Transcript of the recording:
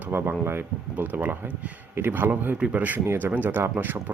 অথবা বাংলায় বলতে বলা হয়। এটি ভালোভাবে প্রিপারেশন নিয়ে যাবেন যাতে আপনার সম্পর্কে।